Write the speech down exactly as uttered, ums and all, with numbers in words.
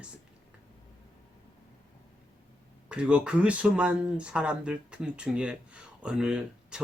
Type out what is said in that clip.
그리고 그 수많은 사람들 틈 중에 오늘.